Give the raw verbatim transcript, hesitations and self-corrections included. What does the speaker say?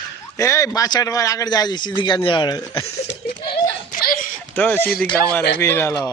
એ પાછળ વાર આગળ જાય સીધી કાન જવાનું તો સીધી અમારે બી ના.